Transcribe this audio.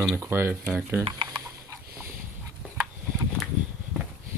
On the quiet factor.